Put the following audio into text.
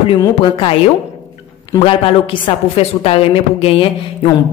plim ou, pran kaye w. M pral pale w kisa pou fè si w ta renmen pou genyen yon.